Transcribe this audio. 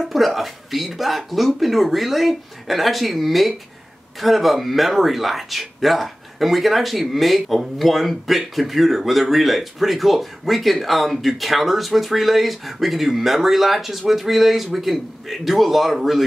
Put a feedback loop into a relay and actually make kind of a memory latch. Yeah. And we can actually make a 1-bit computer with a relay. It's pretty cool. We can do counters with relays. We can do memory latches with relays. We can do a lot of really